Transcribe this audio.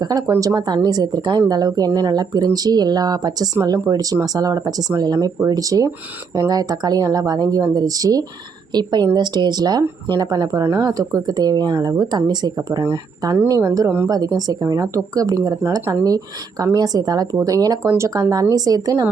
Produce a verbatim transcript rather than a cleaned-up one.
நான் கொஞ்சமாக தண்ணி சேர்த்துருக்கேன். இந்த அளவுக்கு எண்ணெய் நல்லா பிரிஞ்சு எல்லா பச்சை ஸ்மெல்லும் போயிடுச்சு. மசாலாவோட பச்சை ஸ்மெல் எல்லாமே போயிடுச்சு. வெங்காய தக்காளி நல்லா வதங்கி வந்துருச்சு. இப்போ இந்த ஸ்டேஜில் என்ன பண்ண போகிறேன்னா, தொக்குக்கு தேவையான அளவு தண்ணி சேர்க்க போகிறேங்க. தண்ணி வந்து ரொம்ப அதிகம் சேர்க்க வேணாம். தொக்கு அப்படிங்கிறதுனால தண்ணி கம்மியாக சேர்த்தாலே போதும். ஏன்னா கொஞ்சம் தண்ணி சேர்த்து நம்ம.